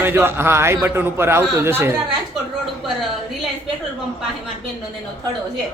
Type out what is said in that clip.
જો, હા, આઈ બટન ઉપર આવતો જશે. બાબરા રાજકોટ રોડ ઉપર Reliance petrol pump પાસે મારા બેનનો ને એનો થડો છે.